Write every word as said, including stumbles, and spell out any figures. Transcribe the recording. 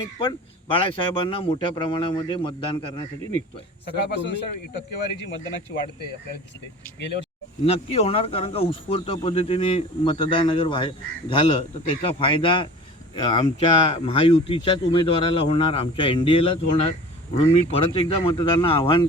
पण बाळासाहेबांना मोठ्या प्रमाणामध्ये मतदान करण्यासाठी निघतोय. सकाळपासून सर टक्केवारी जी मतदानाची वाढते आपल्याला दिसते गेल्या वर्षी. नक्की होणार, कारण का उत्स्फूर्त पद्धतीने मतदान अगर बाहेर झालं तर त्याचा फायदा अ, आमच्या महायुतीच्याच उमेदवाराला होणार, आमच्या एन डी एलाच होणार. म्हणून मी परत एकदा मतदारांना आवाहन.